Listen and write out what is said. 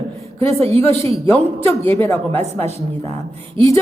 그래서 이것이 영적 예배라고 말씀하십니다.